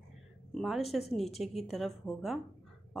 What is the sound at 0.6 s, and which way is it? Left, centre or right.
A woman's voice, centre.